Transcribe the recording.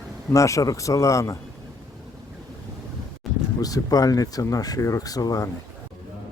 Наша Роксолана. Усипальниця нашої Роксолани.